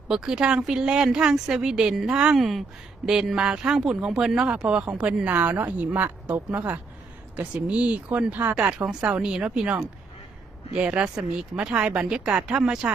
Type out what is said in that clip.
บ่คือทางฟินแลนด์ ทางสวีเดน ทางเดนมาร์ก ทางพุ้นของเพิ่นเนาะค่ะ เพราะว่าของเพิ่นหนาวเนาะ หิมะตกเนาะค่ะ ก็สิมีคนพาอากาศของเช้านี้เนาะพี่น้อง ยายรัศมีก็มาถ่ายบรรยากาศธรรมชา